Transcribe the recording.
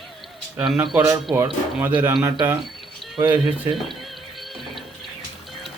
রান্না করার পর আমাদের রান্নাটা হয়ে এসেছে।